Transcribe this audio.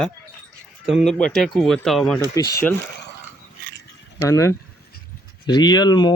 તમને બટેકું બતાવવા માટે સ્પેશિયલ અને રિયલમાં.